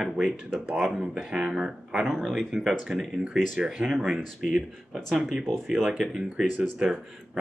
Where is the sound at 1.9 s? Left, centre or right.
Centre.